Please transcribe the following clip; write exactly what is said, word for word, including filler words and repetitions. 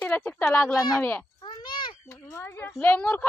तिला चिकटा लागला नव्या. लय मूर्ख.